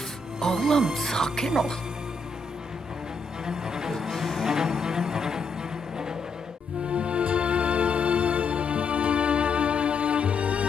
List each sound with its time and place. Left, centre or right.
0.4 s speech: centre
3.4 s music: centre
4.1 s music: centre
4.4 s music: centre
6.8 s music: right